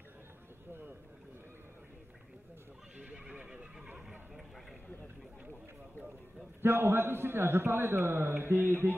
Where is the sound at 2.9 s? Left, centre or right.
Right.